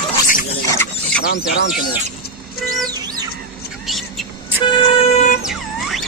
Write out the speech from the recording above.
आराम से, आराम से।